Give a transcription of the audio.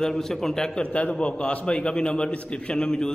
मुझसे कॉन्टैक्ट करता है तो वो वकास भाई का भी नंबर डिस्क्रिप्शन में मौजूद।